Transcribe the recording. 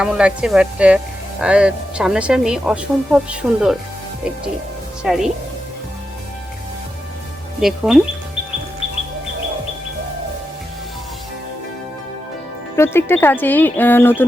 কেমন লাগছে, বাট সামনাসামনি অসম্ভব সুন্দর একটি শাড়ি। দেখুন, প্রত্যেকটা কাজেই নতুন।